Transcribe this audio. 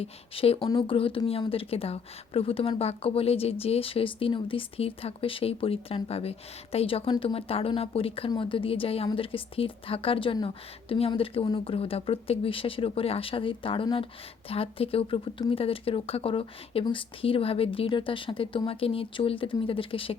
সেই অনুগ্রহ তুমি আমাদেরকে দাও। প্রভু, তোমার বাক্য বলে যে যে শেষ দিন অবধি স্থির থাকবে সেই পরিত্রাণ পাবে। তাই যখন তোমার তাড়না পরীক্ষার মধ্য দিয়ে যাই, আমাদেরকে স্থির থাকার জন্য তুমি আমাদেরকে অনুগ্রহ দাও। প্রত্যেক বিশ্বাসের উপরে আসা এই তাড়নার হাত থেকেও প্রভু তুমি তাদেরকে রক্ষা করো এবং স্থিরভাবে দৃঢ়তার সাথে তোমাকে নিয়ে চলতে তুমি তাদেরকে।